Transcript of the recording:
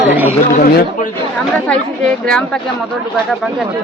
মদের দোকান নিয়ে? আমরা চাইছি যে গ্রাম থেকে মদের দোকানটা ভাঙিয়া।